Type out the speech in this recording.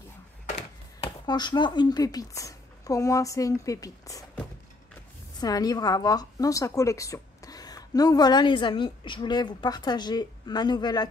Franchement, une pépite. Pour moi, c'est une pépite. C'est un livre à avoir dans sa collection. Donc voilà les amis, je voulais vous partager ma nouvelle